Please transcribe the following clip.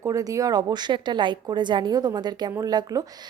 করে দিও, আর অবশ্যই একটা লাইক করে জানিও তোমাদের কেমন লাগলো।